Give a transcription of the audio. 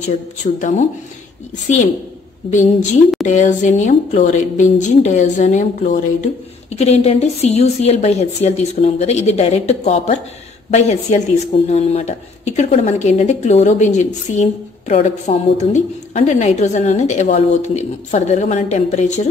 చూద్దాము. Same benzene diazonium chloride, benzene diazonium chloride. ఇక్కడ ఏంటంటే CuCl by HCl తీసుకున్నాం కదా, ఇది direct copper by HCl తీసుకుంటున్నాం అనమాట. ఇక్కడ కూడా మనకి ఏంటంటే chlorobenzene same product form అవుతుంది, అంటే నైట్రోజన్ అనేది ఎవాల్వ్ అవుతుంది. ఫర్దర్గా మనం టెంపరేచర్